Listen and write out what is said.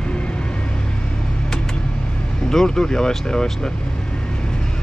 Dur dur, yavaşla yavaşla.